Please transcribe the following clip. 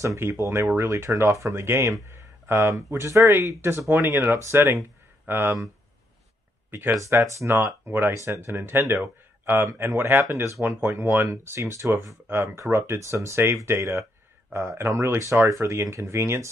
Some people, and they were really turned off from the game, which is very disappointing and upsetting, because that's not what I sent to Nintendo. And what happened is 1.1 seems to have corrupted some save data, and I'm really sorry for the inconvenience.